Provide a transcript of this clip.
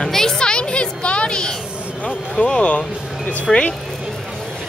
They signed his body. Oh, cool. It's free?